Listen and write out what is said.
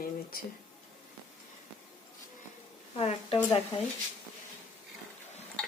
নিচ্ছে। আর একটাও দেখাই।